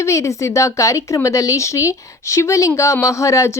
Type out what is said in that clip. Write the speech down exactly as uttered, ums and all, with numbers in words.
ನೆರವೇರಿಸಿದ ಕಾರ್ಯಕ್ರಮದಲ್ಲಿ ಶ್ರೀ ಶಿವಲಿಂಗ ಮಹಾರಾಜ.